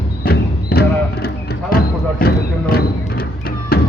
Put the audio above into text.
তারা সালাম প্রদর্শনের জন্য।